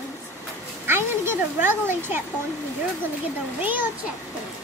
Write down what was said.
I'm gonna get a regular checkpoint and you're gonna get the real checkpoint.